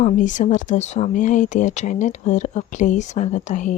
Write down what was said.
स्वामी समर्थ. स्वामी आहेत या चॅनलवर आपले स्वागत आहे.